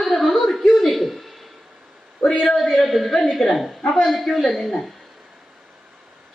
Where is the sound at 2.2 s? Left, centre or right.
Left.